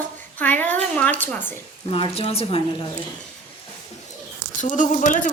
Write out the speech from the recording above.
Final হবে March মাসে। March মাসে ফাইনাল হবে। শুভ দুপুর বলেছে।